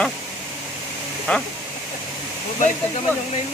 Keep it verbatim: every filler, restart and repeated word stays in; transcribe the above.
Ha? Ha? Bumalik naman yung nine.